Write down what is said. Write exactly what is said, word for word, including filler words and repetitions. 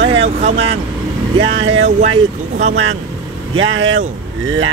Heo không ăn, da heo quay cũng không ăn, da heo là.